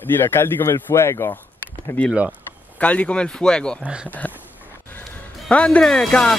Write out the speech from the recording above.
Dillo, caldi come il fuego. Dillo. Caldi come il fuego. Andre, cazzo!